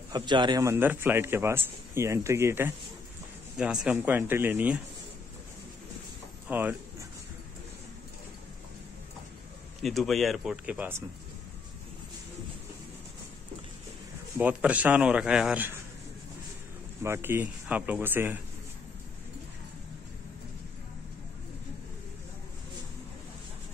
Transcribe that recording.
अब जा रहे हैं हम अंदर फ्लाइट के पास। ये एंट्री गेट है जहाँ से हमको एंट्री लेनी है और ये दुबई एयरपोर्ट के पास में। बहुत परेशान हो रखा है यार। बाकी आप लोगों से।